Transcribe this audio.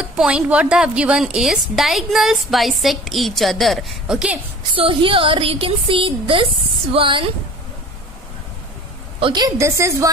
Point what they have given is diagonals bisect each other. Okay, so here you can see this one. Okay, this is one.